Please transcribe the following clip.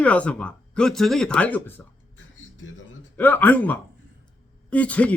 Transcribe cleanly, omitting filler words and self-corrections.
와서 막 그 저녁에 다 읽어봤어. 대단하다. 예, 아이고 막 이 책이.